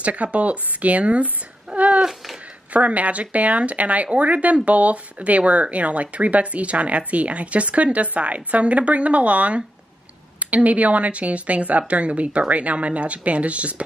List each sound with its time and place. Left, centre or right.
0.0 s speech: right
1.7 s a sound: right
2.7 s speech: right